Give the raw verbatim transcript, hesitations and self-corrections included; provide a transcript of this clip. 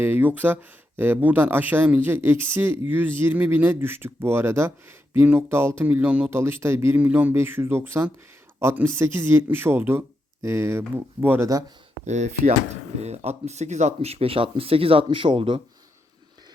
Yoksa e, buradan aşağıya mı inecek? Eksi yüz yirmi bine düştük bu arada. bir nokta altı milyon lot alıştayı bir milyon beş yüz doksan altmış sekiz yetmiş oldu. E, bu, bu arada e, fiyat e, altmış sekiz altmış beş altmış sekiz altmış oldu.